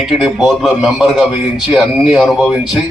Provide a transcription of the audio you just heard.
TTD బోర్డులో మెంబర్గా వేయించి అన్ని అనుభవించి.